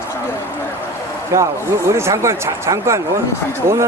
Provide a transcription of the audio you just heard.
자, 우리 잠깐 오늘.